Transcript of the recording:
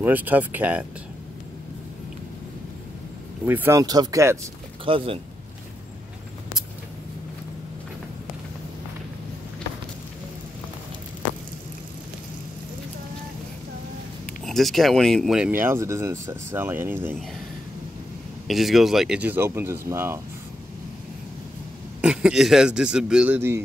Where's Tuff Cat? We found Tuff Cat's cousin. This cat, when it meows, it doesn't sound like anything. It just goes like, it just opens its mouth. It has disability.